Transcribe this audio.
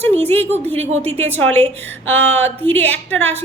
নিজেই খুব ধীর গতিতে চলে, ধীরে একটা রাশি।